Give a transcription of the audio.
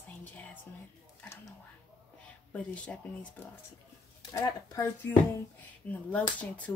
Named Jasmine. I don't know why, but it's Japanese blossom. I got the perfume and the lotion too.